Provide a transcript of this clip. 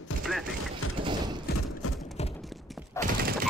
Planting.